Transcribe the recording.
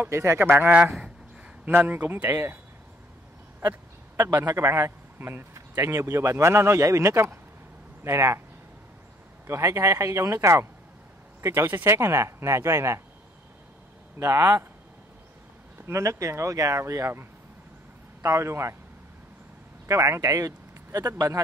Chạy xe các bạn nên cũng chạy ít ít bình thôi các bạn ơi. Mình chạy nhiều nhiều bình quá nó dễ bị nứt lắm. Đây nè, cậu thấy cái dấu nứt không? Cái chỗ xét xét này nè, nè chỗ này nè. Đó, nó nứt ra nó ra bây giờ toi luôn rồi. Các bạn chạy ít ít bình thôi.